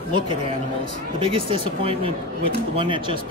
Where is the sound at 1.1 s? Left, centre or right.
Centre.